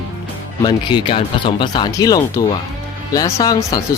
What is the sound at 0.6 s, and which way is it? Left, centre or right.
Speech, centre.